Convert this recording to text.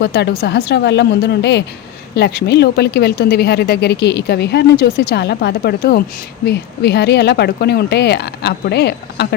పోతాడు. సహస్ర వల్ల ముందు నుండే లక్ష్మి లోపలికి వెళ్తుంది విహారీ దగ్గరికి. ఇక విహారిని చూసి చాలా బాధపడుతూ విహారీ అలా పడుకొని ఉంటే అప్పుడే అక్కడ.